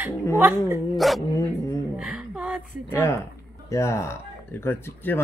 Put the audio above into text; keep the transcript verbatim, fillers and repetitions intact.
아, 진짜. 야, 야, 이거 찍지 마.